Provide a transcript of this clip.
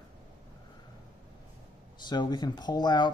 So we can pull out